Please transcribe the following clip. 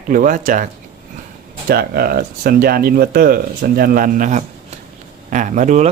หรือว่าจากสัญญาณอินเวอร์เตอร์สัญญาณ run นะครับ มาดู